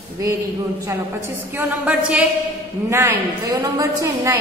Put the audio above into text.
Very good. ચાલો, પછી કયો નંબર છે? 9. કયો નંબર છે? 9.